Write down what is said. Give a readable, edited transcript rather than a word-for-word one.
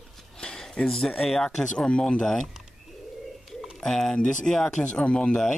Is the Eacles ormondi. And this Eacles ormondi